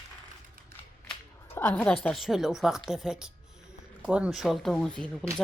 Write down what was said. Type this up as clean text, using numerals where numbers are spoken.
Arkadaşlar şöyle ufak tefek görmüş olduğunuz gibi.